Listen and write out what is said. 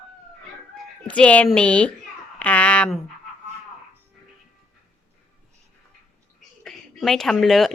เจมี่ อาร์ม ไม่ทำเลอะ